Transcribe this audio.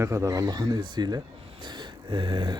Kadar Allah'ın izniyle.